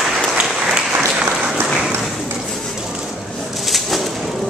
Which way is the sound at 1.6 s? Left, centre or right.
Centre.